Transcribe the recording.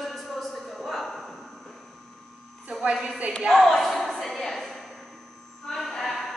Wasn't supposed to go up. So why'd you say yes? Oh, I should have said yes. Contact.